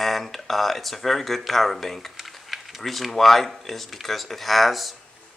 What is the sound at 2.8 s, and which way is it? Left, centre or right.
Speech, centre.